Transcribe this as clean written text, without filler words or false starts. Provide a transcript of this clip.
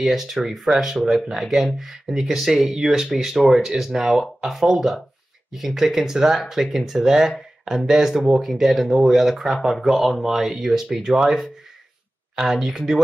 ES to refresh, so we'll open that again, and you can see USB storage is now a folder. You can click into that, click into there, and there's The Walking Dead and all the other crap I've got on my USB drive. And you can do